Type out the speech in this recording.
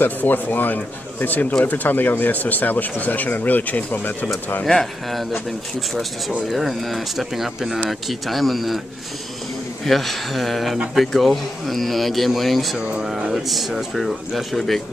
That fourth line, they seem to, every time they get on the ice, to establish possession and really change momentum at times. Yeah, they've been huge for us this whole year and stepping up in a key time and big goal and game winning. So that's pretty big.